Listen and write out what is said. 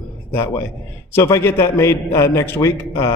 that way. So if I get that made next week,